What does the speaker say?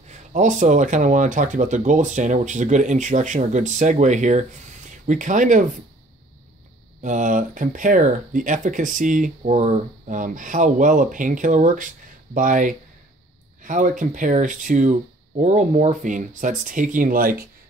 Also, I kind of want to talk to you about the gold standard, which is a good introduction or a good segue here. We kind of compare the efficacy or how well a painkiller works by how it compares to oral morphine. So that's taking like